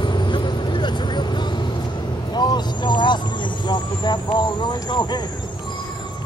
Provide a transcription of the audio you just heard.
Coming from you, that's a real compliment. Noah's still asking himself, did that ball really go in?